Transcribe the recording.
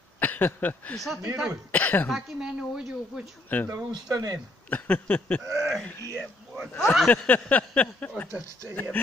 I sad ti taki mene uđi u kuću. Da ustanem. Jebote. Otac te jebote.